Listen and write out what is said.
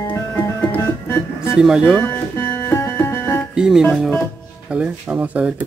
Si mayor y mi mayor, ¿vale? Vamos a ver qué